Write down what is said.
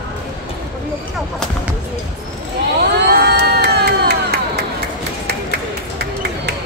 이거 끝나고 바로.